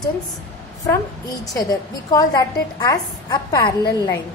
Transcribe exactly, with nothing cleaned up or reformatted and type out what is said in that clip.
Distance from each other. We call that it as a parallel line.